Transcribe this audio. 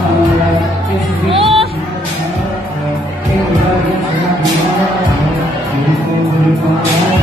Oh.